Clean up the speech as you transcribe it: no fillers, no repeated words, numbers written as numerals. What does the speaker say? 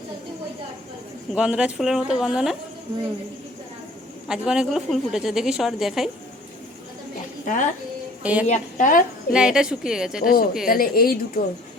গন্ধরাজ ফুলের মতো গন্ধ না? আজকে অনেকগুলো ফুল ফুটেছে, দেখি সর দেখাই। একটা, এই একটা। না, এটা শুকিয়ে গেছে, এটা শুকিয়ে তাহলে এই দুটো।